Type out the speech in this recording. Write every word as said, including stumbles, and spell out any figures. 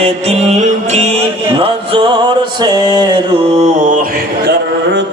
दिल की नजर से रूह कर।